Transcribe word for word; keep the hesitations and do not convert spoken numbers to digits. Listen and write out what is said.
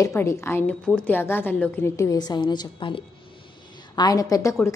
ఏర్పడి ఆయన్ని పూర్తి అగాధంలోకి నెట్టివేశాయనే చెప్పాలి. ఆయన పెద్ద కొడుకు.